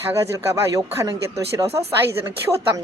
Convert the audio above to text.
작아질까봐 욕하는 게 또 싫어서 사이즈는 키웠답니다.